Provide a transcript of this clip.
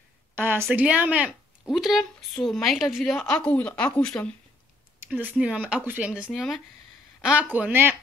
Се гледаме утре со Minecraft видео, ако успеам да снимаме, ако успеем да снимаме. Ако не,